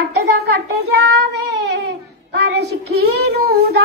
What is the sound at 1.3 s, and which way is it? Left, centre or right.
A child's voice, right.